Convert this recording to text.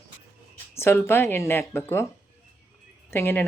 ಸ್ವಲ್ಪ ಎಣ್ಣೆ ಹಾಕಬೇಕು, ತೆಂಗಿನೆಣ್ಣೆ.